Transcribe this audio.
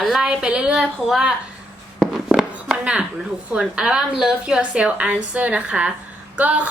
ไล่ไปเรื่อยๆ เพราะว่า มันหนักนะทุกคน อัลบั้ม Love Yourself Answer นะคะ ก็